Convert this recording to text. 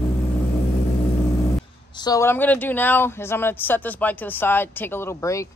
So what I'm going to do now is I'm going to set this bike to the side, take a little break.